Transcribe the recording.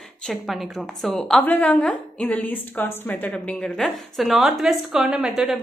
Check பண்ணிக்கிறோம். So அவ்வளோதாங்க இந்த least cost method அப்படிங்கிறது. So north west corner method.